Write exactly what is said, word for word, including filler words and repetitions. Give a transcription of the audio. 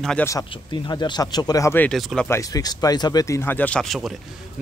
হাজার সাতশো, তিন হাজার সাতশো করে হবে এই ড্রেসগুলো price, fixed price হবে তিন হাজার সাতশো করে।